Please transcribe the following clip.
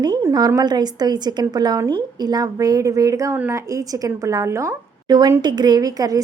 Normal రైస్తో ఈ chicken పులావ్ని ఇలా వేడి వేడిగా ఉన్న ఈ చికెన్ పులావ్లో ఎటువంటి గ్రేవీ కర్రీస్.